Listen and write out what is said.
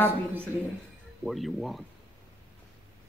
Obviously. What do you want?